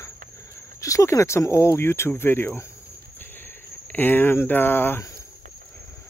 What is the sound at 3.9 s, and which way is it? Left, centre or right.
Speech, left.